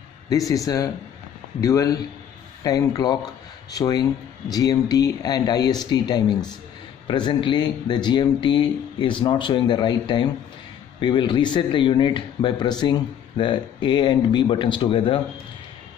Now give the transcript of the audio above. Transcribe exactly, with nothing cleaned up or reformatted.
This is a dual time clock showing G M T and I S T timings. Presently, the G M T is not showing the right time. We will reset the unit by pressing the A and B buttons together.